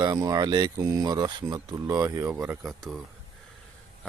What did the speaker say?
আসসালামু আলাইকুম রহমতুল্লাহ বারাকাতু।